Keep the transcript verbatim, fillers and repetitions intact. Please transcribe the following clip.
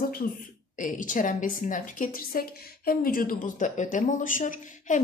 Tuz içeren besinler tüketirsek hem vücudumuzda ödem oluşur hem